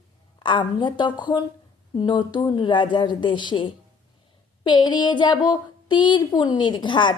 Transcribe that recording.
আমরা তখন নতুন রাজার দেশে পেরিয়ে যাব তীরপুন্নির ঘাট।